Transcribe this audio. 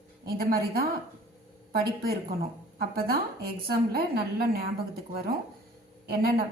இந்த மாதிரி தான் படிப்பு இருக்கணும். அப்போ தான் எக்ஸாமில் நல்ல ஞாபகத்துக்கு வரும். என்னென்ன.